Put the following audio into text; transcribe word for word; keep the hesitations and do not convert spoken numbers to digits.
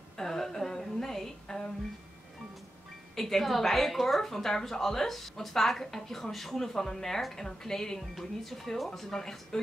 Uh, uh, nee. Um, ik denk de Bijenkorf, want daar hebben ze alles. Want vaak heb je gewoon schoenen van een merk en dan kleding boeit niet zoveel. Als het dan echt